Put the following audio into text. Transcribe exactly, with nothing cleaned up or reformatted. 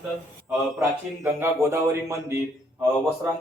अ, प्राचीन गंगा गोदावरी मंदिर, अ, वस्त्रां.